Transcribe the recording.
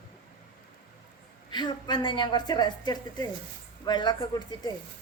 അപ്പം എന്നാൽ ഞാൻ കുറച്ച് റെസ്റ്റ് എടുത്തിട്ട് വെള്ളമൊക്കെ കുടിച്ചിട്ട്.